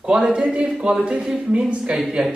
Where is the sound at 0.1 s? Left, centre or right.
Centre.